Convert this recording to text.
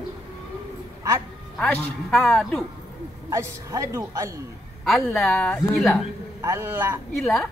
Asyhadu. Asyhadu alla ila. Alla ila.